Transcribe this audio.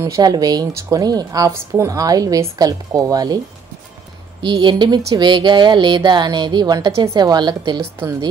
నిమిషాలు వేయించుకొని half spoon oil వేసి కలుపుకోవాలి. ఈ ఎండుమిర్చి వేగాయా లేదా అనేది వంట చేసే వాళ్ళకు తెలుస్తుంది.